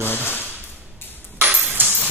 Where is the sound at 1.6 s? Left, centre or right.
Right.